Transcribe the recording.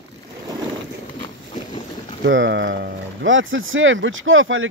Так, 27, Бычков Алексей.